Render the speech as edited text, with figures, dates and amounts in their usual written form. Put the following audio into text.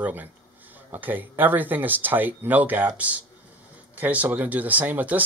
In. Okay, everything is tight, no gaps. Okay, so we're going to do the same with this